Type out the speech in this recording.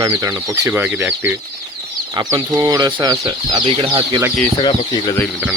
मित्रांनो, पक्षी बघा किती ॲक्टिव्ह आहे. आपण थोडंसं असं आता इकडे हात केला की सगळा पक्षी इकडे जाईल मित्रांनो.